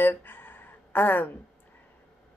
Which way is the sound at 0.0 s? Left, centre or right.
Left.